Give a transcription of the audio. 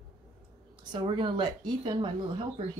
So we're going to let Ethan, my little helper